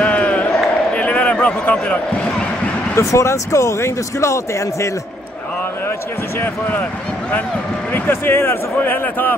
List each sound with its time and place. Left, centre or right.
0.0 s a sound: left
3.0 s speech: left
7.9 s speech: left